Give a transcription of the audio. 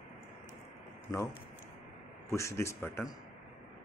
Now push this button.